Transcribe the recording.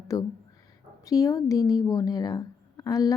প্রিয় দিনী বোনেরা, আল্লাহ।